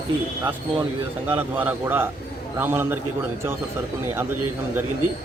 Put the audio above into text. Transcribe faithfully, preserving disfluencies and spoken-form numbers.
రాష్ట్రంలోని వివిధ సంఘాల ద్వారా కూడా బ్రాహ్మణులందరికీ కూడా నిత్యావసర సరుకుల్ని అందజేయడం జరిగింది.